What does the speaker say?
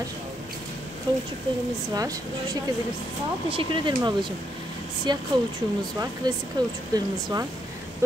Kauçuklarımız var. Şu şekilde göster. Sağ ol, teşekkür ederim ablacığım. Siyah kauçuğumuz var. Klasik kauçuklarımız var.